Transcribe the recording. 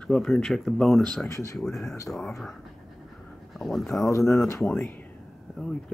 Let's go up here and check the bonus section, see what it has to offer. A 1,000 and a 20. Oh, we've